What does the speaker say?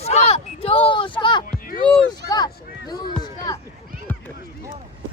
Дюшка! Дюшка! Дюшка!